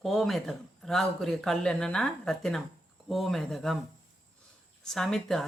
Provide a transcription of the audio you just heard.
கோமேதகம். ராகுக்குரிய கல் என்னென்னா ரத்தினம், கோமேதகம். சமித்து.